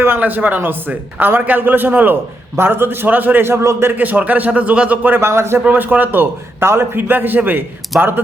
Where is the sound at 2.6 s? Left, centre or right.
Right.